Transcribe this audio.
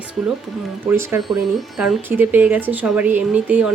গুলো পরিষ্কার করে নিই, কারণ খিদে পেয়ে গেছে সবারই, এমনিতেই।